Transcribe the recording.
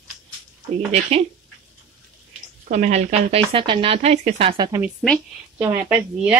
तो ये देखें, इसको हमें हल्का हल्का ऐसा करना था। इसके साथ साथ हम इसमें जो हमारे पास जीरा।